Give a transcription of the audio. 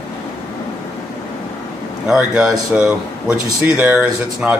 All right, guys, so what you see there is it's not